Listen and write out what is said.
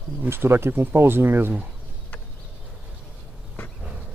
Vou misturar aqui com um pauzinho mesmo.